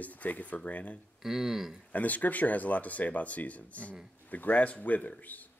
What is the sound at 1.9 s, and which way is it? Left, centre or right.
Speech, left.